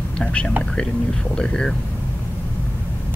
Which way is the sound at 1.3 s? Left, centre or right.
Centre.